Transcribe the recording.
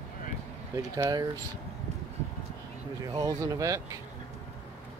Big tires. Here's your holes in the back.